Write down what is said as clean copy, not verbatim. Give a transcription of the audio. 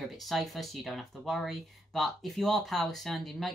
A bit safer, so you don't have to worry. But if you are power sanding, make